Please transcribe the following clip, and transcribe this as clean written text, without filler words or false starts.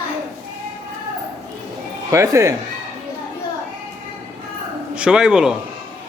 হয়েছে? সবাই বলো।